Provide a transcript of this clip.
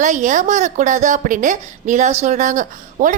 ஏமாறக்கூடாது அப்படின்னு நிலா சொல்கிறாங்க.